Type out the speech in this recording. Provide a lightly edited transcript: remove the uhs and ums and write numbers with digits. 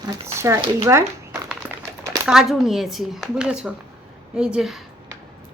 আচ্ছা, এইবার কাজু নিয়েছি, বুঝেছো? এই যে।